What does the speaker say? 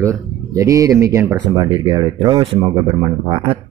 Jadi demikian persembahan Dirga Elektro, semoga bermanfaat.